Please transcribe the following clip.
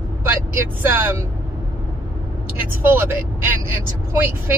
But it's full of it. And to point fingers.